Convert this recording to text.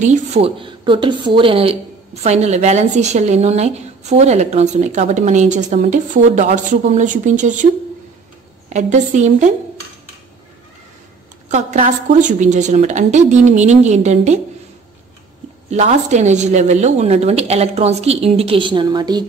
3, 4, total 4 final valency shell ఎన్ని ఉన్నాయి? 4 electrons ఉన్నాయి. కాబట్టి మనం ఏం చేస్తామంటే 4 డాట్స్ రూపంలో చూపించవచ్చు. At the same time cross కూడా చూపించవచ్చు అనమాట. అంటే దీని మీనింగ్ ఏంటంటే లాస్ట్ ఎనర్జీ లెవెల్లో ఉన్నటువంటి ఎలక్ట్రాన్స్కి ఇండికేషన్ అనమాట. ఈ